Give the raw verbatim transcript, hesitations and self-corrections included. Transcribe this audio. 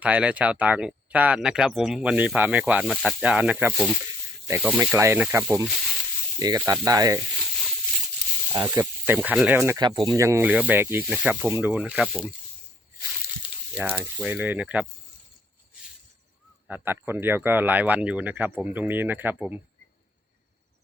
ไทยและชาวต่างชาตินะครับ ผมวันนี้พาแม่ขวานมาตัดหญ้านะครับ ผมแต่ก็ไม่ไกลนะครับ ผม นี่ก็ตัดได้ อ่าเกือบเต็มคันแล้วนะครับ ผมยังเหลือแบกอีกนะครับ ผมดูนะครับ ผม หญ้าสวยเลยนะครับ ถ้าตัดคนเดียวก็หลายวันอยู่นะครับ ผมตรงนี้นะครับ ผม